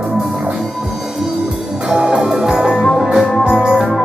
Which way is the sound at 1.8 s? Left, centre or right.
Right.